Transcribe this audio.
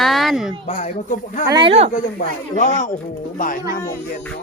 น บ่ายมันก็ อะไรลูก ก็ยังบ่าย ว่าโอ้โหบ่าย5 โมงเย็นเนาะ